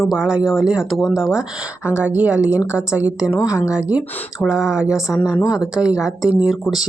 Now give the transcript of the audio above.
ಭಾಳ ಆಗ್ಯಾವ ಅಲ್ಲಿ ಹತ್ಕೊಂಡವ. ಹಾಗಾಗಿ ಅಲ್ಲಿ ಏನು ಕಚ್ಚಾಗಿತ್ತೇನೋ, ಹಾಗಾಗಿ ಹುಳ ಆಗ್ಯಾವ ಸಣ್ಣನು. ಅದಕ್ಕೆ ಈಗ ಅತ್ತಿ ನೀರು ಕುಡಿಸಿ.